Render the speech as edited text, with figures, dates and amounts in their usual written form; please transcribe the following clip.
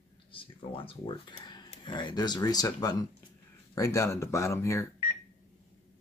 See if it wants to work. Alright, there's a reset button right down at the bottom here.